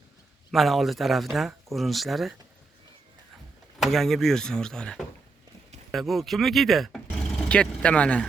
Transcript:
Mana oldi tarafidan ko'rinishlari. Olganga buyursin, o'rtoqlar. Bu kimniki edi? Ketdi mana.